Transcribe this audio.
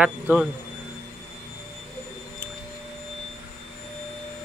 Tuh.